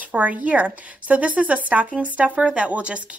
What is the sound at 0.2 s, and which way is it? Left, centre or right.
Speech, right.